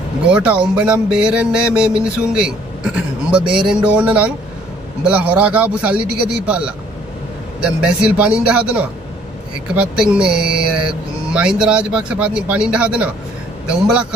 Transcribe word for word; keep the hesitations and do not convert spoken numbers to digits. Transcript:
ගෝඨා උඹ නම් බේරෙන්නේ නෑ මේ මිනිසුන්ගෙන්. උඹ බේරෙන්න ඕන නම් උඹලා හොරා කාපු සල්ලි ටික දීපල්ලා. දැන් බැසිල් පනින්න හදනවා. එක පැත්තෙන් මේ මහින්ද රාජපක්ෂ පනින්න හදනවා. දැන් උඹලා.